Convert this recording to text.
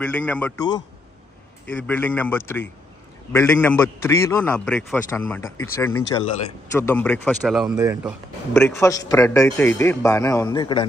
Building number 2, ఇది building number 3. Building number 3లో నా breakfast అనమాట. ఇటు సైడ్ నుంచి వెళ్ళాలి, చూద్దాం బ్రేక్ఫాస్ట్ ఎలా ఉందో ఏంటో. బ్రేక్ఫాస్ట్ స్ప్రెడ్ అయితే ఇది బాగానే ఉంది. ఇక్కడ.